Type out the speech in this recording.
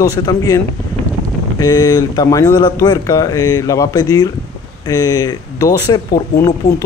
12 también. El tamaño de la tuerca la va a pedir 12 por 1.5.